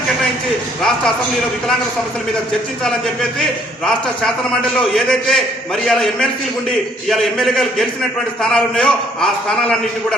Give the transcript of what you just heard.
కేటాయించి రాష్ట్ర అసెంబ్లీలో వికలాంగుల సమస్యల మీద చర్చించాలని చెప్పేసి రాష్ట్ర శాసన మండలిలో ఏదైతే మరి ఇలా ఎమ్మెల్సీలు ఉండి ఇవాళ ఎమ్మెల్యేగా గెలిచినటువంటి స్థానాలు ఉన్నాయో ఆ స్థానాలన్నింటినీ కూడా.